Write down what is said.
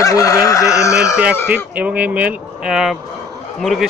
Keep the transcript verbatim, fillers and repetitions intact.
বুঝবেন যে এই মেলটি অ্যাক্টিভ এবং এই মেল মুরগির।